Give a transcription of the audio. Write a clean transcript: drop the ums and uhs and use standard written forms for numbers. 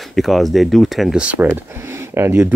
because they do tend to spread. And you do.